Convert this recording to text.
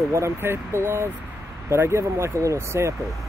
What I'm capable of, but I give them like a little sample.